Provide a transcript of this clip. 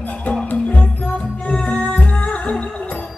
ประสบการณ์